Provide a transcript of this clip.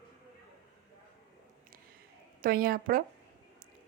તો અહીંયા આપણો